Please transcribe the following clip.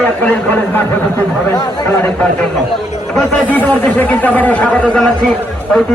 College মাঠে উপস্থিত হবে খেলা দেখবার জন্য। প্রত্যেক দুই দেশে কিন্তু আবারও স্বাগত জানাচ্ছি।